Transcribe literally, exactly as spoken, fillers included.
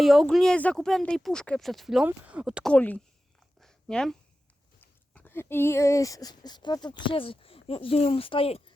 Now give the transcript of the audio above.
I ogólnie zakupiłem tej puszkę przed chwilą od coli. Nie? I yy, sprawdza, co się z, z nią staje.